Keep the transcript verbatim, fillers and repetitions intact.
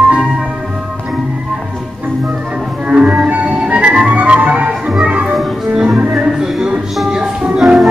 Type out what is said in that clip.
So you, she gets.